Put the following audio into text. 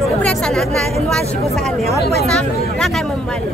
Se poutèt sa nou aji konsa ane a. W ap wè sa, lakay mwen m prale.